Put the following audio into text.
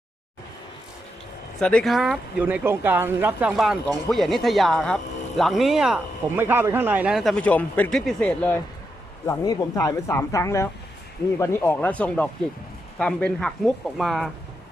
สวัสดีครับ อยู่ในโครงการรับสร้างบ้านของผู้ใหญ่นิตยาครับ หลังนี้อ่ะผมไม่เข้าไปข้างในนะท่านผู้ชมเป็นคลิปพิเศษเลย หลังนี้ผมถ่ายไป3 ครั้งแล้ว นี่วันนี้ออกแล้วทรงดอกจิกทำเป็นหักมุกออกมา